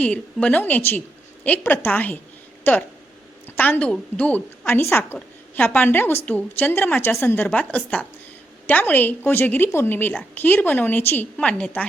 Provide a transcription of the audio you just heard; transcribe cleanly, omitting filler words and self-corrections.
खीर बनवण्याची एक प्रथा आहे. तर तांदूळ, दूध आणि साखर ह्या पांढऱ्या वस्तू चंद्रमाच्या संदर्भात असतात. त्यामुळे कोजागिरी पौर्णिमेला खीर बनवण्याची मान्यता आहे.